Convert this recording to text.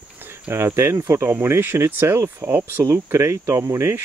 Then for the ammunition itself, absolute great ammunition.